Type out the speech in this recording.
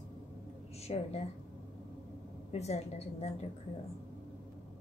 Şöyle üzerlerinden döküyorum.